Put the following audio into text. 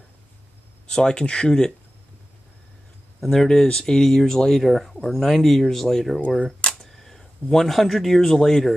So I can shoot it. And there it is, 80 years later, or 90 years later, or 100 years later.